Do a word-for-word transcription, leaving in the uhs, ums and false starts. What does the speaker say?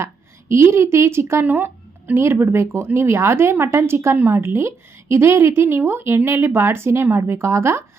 ಈ ರೀತಿ ಚಿಕನ್ನು ನೀರು ಬಿಡಬೇಕು. ನೀವು ಯಾವುದೇ ಮಟನ್ ಚಿಕನ್ ಮಾಡಲಿ, ಇದೇ ರೀತಿ ನೀವು ಎಣ್ಣೆಯಲ್ಲಿ ಬಾಡಿಸಿನೇ ಮಾಡಬೇಕು. ಆಗ.